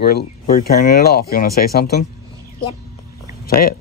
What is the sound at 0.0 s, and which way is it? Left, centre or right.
Speech, left.